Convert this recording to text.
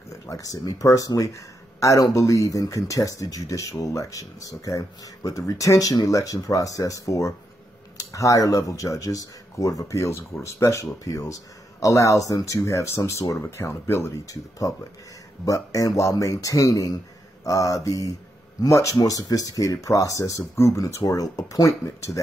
Good. Like I said, me personally, I don't believe in contested judicial elections, okay? But the retention election process for higher level judges, Court of Appeals and Court of Special Appeals, allows them to have some sort of accountability to the public. And while maintaining the much more sophisticated process of gubernatorial appointment to that.